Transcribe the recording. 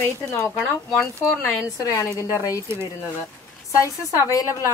Rate നോക്കണം. 1490 ആണ് ഇതിന്റെ റേറ്റ് വരുന്നത്. Sizes available.